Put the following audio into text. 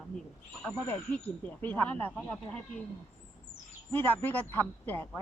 เอามาแบ่งพี่กินเตี๋ยพี่ทำ นั่นแหละเขาเอาไปให้พี่ พี่ทำพี่ก็ทำแจกไว้